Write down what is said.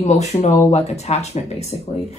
Emotional like attachment basically.